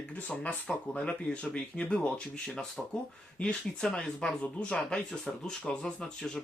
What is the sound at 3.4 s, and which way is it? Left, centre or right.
Speech, centre.